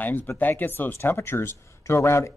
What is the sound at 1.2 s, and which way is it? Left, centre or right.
Speech, left.